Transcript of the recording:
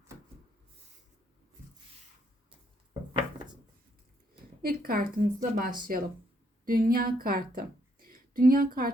İlk kartımızla başlayalım. Dünya kartı. Dünya kartı.